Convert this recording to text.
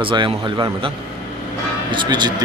Kazaya muhal vermeden hiçbir ciddi